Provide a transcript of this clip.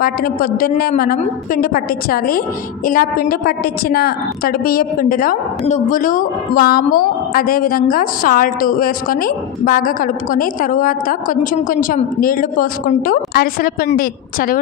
వాటిని పొద్దున్నే మనం పిండి పట్టించాలి. ఇలా పిండి పట్టించిన తడిబియ్య పిండిలో నువ్వులు, వాము, అదేవిధంగా సాల్ట్ వేసుకొని బాగా కలుపుకొని తరువాత కొంచెం కొంచెం నీళ్లు పోసుకుంటూ అరిసెల పిండి చలివిడి.